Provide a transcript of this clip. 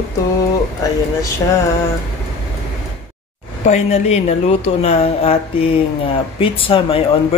Ito, ayan na siya. Finally, naluto na ang ating pizza, my own.